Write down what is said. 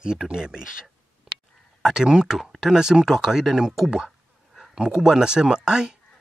Hii dunia imeisha. Ati mtu tena si mtu wa kawaida, ni mkubwa mkubwa, anasema ai.